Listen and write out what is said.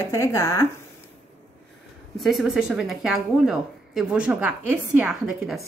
Vai pegar. Não sei se vocês estão vendo aqui a agulha, ó. Eu vou jogar esse ar daqui da